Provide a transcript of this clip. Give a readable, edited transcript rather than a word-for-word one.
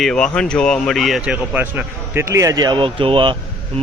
વાહન જોવા મળી રહ્યા છે કપાસના, તેટલી આજે આવક જોવા.